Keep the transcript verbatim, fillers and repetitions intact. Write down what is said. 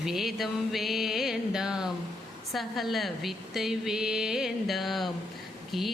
வேதம் வேண்டாம், சகல வித்தை வேண்டாம்.